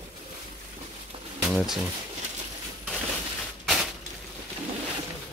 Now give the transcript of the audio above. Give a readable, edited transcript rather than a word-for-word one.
Lecimy.